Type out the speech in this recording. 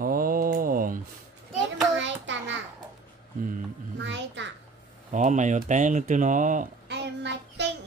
Ồ. Ồ, mày có té nữa từ nó.